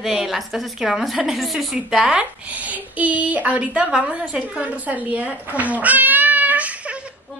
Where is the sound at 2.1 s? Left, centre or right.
Right.